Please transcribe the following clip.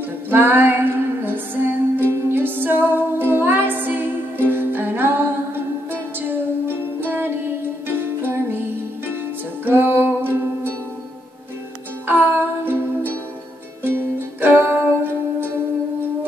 The blindness in your soul, I see an opportunity for me. So go on, go.